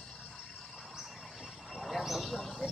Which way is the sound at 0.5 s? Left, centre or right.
Centre.